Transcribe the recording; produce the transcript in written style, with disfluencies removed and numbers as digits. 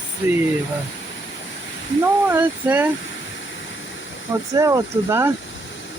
Красиво. Ну, а оце отуда.